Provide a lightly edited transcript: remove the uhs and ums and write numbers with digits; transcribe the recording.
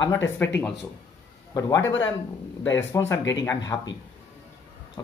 I'm not expecting also, but whatever the response I'm getting, I'm happy.